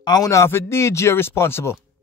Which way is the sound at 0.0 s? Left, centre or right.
Left.